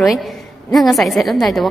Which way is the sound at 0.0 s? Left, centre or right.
Centre.